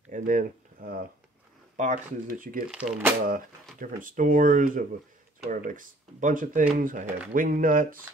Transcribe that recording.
And then boxes that you get from different stores of a sort of a bunch of things. I have wing nuts.